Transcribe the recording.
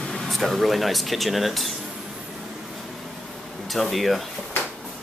It's got a really nice kitchen in it. You can tell the